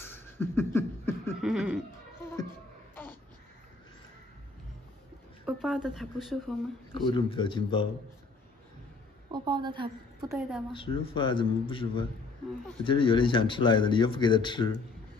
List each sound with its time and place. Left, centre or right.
0.0 s a sound: centre
1.4 s a sound: centre
5.4 s speech: centre
6.9 s speech: centre
9.3 s a woman's voice: centre
10.2 s a woman's voice: centre
10.7 s a man's voice: centre